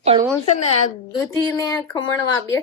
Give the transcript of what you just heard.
પણ હું છે ને આ દૂધીને ખમણવા.